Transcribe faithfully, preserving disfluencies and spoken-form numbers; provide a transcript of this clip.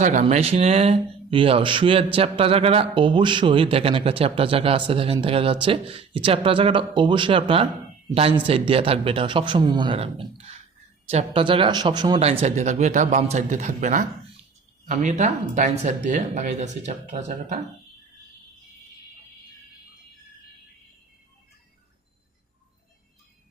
জায়গা মেশিনে শুয়ের চ্যাপটা জায়গাটা অবশ্যই দেখেন একটা চ্যাপটা জায়গা আছে, দেখেন দেখা যাচ্ছে। এই চ্যাপটা জায়গাটা অবশ্যই আপনার ডাইন সাইড দিয়ে থাকবে, এটা সবসময় মনে রাখবেন। চ্যাপটা জায়গা সবসময় ডাইন সাইড দিয়ে থাকবে, এটা বাম সাইড দিয়ে থাকবে না। আমি এটা ডাইন সাইড দিয়ে লাগাই যাচ্ছি চ্যাপটা জায়গাটা।